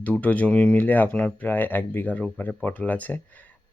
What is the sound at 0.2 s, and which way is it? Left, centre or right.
Speech, centre.